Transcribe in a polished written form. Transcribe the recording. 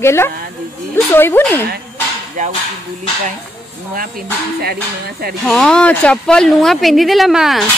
ଗେଲ, ତୁ ଶୋଇବୁନି? ଯାଉଛି ବୁଲି ପାଇଁ, ନୂଆ ପିନ୍ଧିଛି ଶାଢୀ, ନୂଆ ଶାଢୀ। ହଁ, ଚପଲ ନୂଆ ପିନ୍ଧିଦେଲା ମା।